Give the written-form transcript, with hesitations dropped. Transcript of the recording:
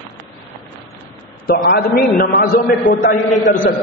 तो आदमी नमाजों में कोताही नहीं कर सकता।